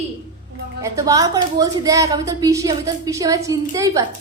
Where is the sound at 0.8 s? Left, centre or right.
Centre.